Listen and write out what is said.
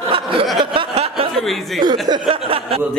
Too easy. Will.